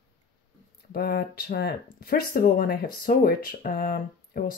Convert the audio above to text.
But first of all, when I have saw it, it was